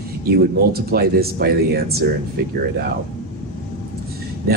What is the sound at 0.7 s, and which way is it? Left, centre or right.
Speech, right.